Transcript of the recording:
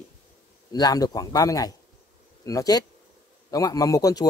Làm được khoảng 30 ngày nó chết, đúng không ạ? Mà một con chuột.